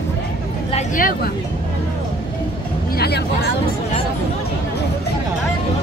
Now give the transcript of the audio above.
La yegua. Mira, le han forrado los.